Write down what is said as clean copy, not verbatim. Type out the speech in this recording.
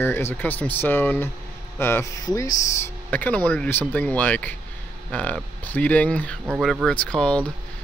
Here is a custom sewn fleece. I kind of wanted to do something like pleating or whatever it's called.